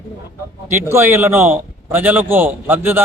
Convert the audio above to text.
టిడ్కో ఇళ్లను ప్రజలకు లబ్ధిదారు.